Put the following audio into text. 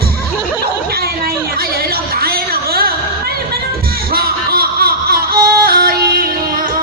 ตกใจอะไรเนี่ย ไอ้เดี๋ยวลองตายไอ้น้องเออ ไม่ต้อง อ้ออ้ออ้ออ้อเอ้ย